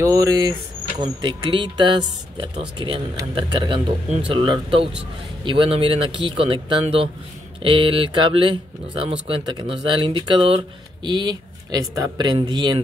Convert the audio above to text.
Con teclitas, ya todos querían andar cargando un celular touch. Y bueno, miren aquí conectando el cable, nos damos cuenta que nos da el indicador y está prendiendo.